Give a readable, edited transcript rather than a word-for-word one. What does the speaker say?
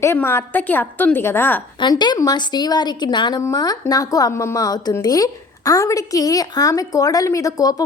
మా అత్తకి అత్త ఉంది కదా, అంటే మా శ్రీవారికి నానమ్మ, నాకు అమ్మమ్మ అవుతుంది. ఆవిడకి ఆమె కోడల మీద కోపం.